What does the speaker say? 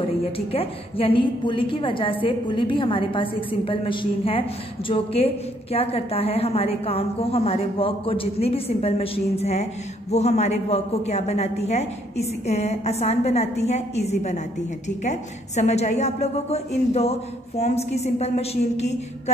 रही है, ठीक है। यानी पुली की वजह से, पुली भी हमारे पास एक सिंपल मशीन है जो कि क्या करता है, हमारे काम को, हमारे वर्क को, जितनी भी सिंपल मशीन्स हैं वो हमारे वर्क को क्या बनाती है, आसान बनाती है, इजी बनाती है, ठीक है। समझ आई आप लोगों को इन दो फॉर्म्स की सिंपल मशीन की?